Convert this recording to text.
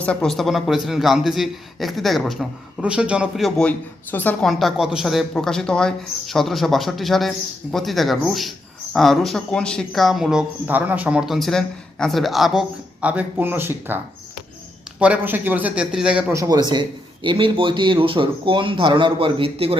প্রস্তাবনা করেছিলেন গান্ধীজি। 31 দাগের প্রশ্ন, রুশোর জনপ্রিয় বই সোশ্যাল কন্ট্রাক্ট কত সালে প্রকাশিত হয়? 1762 সালে। 32 দাগের রুশো কোন শিক্ষামূলক ধারণা সমর্থন ছিলেন? অ্যান্সার হবে আবেগপূর্ণ শিক্ষা। পরের প্রশ্ন কী বলেছে? 33 জায়গায় প্রশ্ন বলেছে, এমিল বইটি রুশোর কোন ধারণার উপর ভিত্তি করে